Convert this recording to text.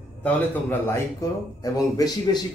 তাহলে তোমরা লাইক করো এবং বেশি বেশি।